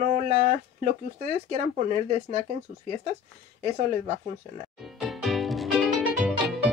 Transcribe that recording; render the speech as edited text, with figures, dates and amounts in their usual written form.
Granola, lo que ustedes quieran poner de snack en sus fiestas, eso les va a funcionar.